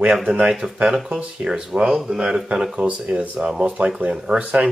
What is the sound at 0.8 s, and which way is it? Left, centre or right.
Speech, centre.